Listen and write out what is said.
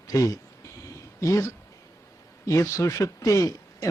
ഈ സുഷുപ്തി.